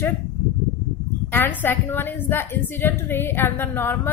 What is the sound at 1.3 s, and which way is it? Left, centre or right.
A woman's voice, left.